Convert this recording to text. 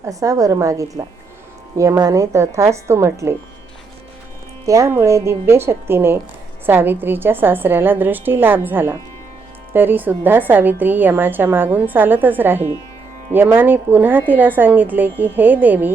असा वर मागितला. यमाने तथास्तु म्हटले. त्यामुळे दिव्य शक्तीने सावित्रीच्या सासऱ्याला दृष्टीलाभ झाला. तरीसुद्धा सावित्री यमाच्या मागून चालतच राहिली. यमाने पुन्हा तिला सांगितले की, हे देवी.